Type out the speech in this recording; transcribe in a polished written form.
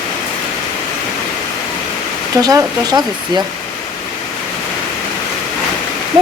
Tso sab xiav xiav.